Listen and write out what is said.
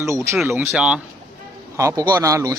卤制龙虾。好，不过呢，龙。